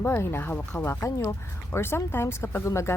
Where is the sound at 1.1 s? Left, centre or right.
Left.